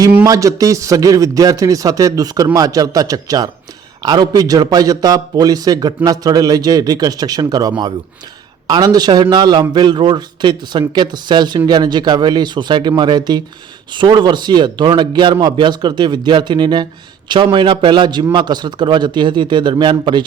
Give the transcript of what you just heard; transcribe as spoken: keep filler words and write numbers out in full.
જીમમાં જતી સગીર વિદ્યાર્થીની સાથે દુષ્કર્મ આચરતા ચકચાર. આરોપી ઝડપાઈ જતા પોલીસે ઘટના સ્થળે લઈ જઈ રિકન્સ્ટ્રક્શન કરવામાં આવ્યું. આણંદ શહેરના લાંભવેલ રોડ સ્થિત સંકેત સેલ્સ ઇન્ડિયા નજીક આવેલી સોસાયટીમાં રહેતી સોળ વર્ષીય ધોરણ અગિયારમાં અભ્યાસ કરતી વિદ્યાર્થીનીને છ મહિના પહેલાં જીમમાં કસરત કરવા જતી હતી. તે દરમિયાન પરિચય.